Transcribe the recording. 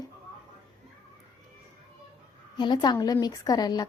ह्याला चांगलं मिक्स करायला.